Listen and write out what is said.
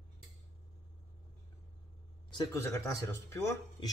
След като захарта се е разтопила,